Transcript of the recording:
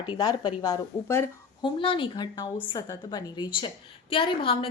પાટીદાર પરિવારો ઉપર હુમલાની ઘટનાઓ સતત બની રહી છે, ત્યારે ભાવનગર.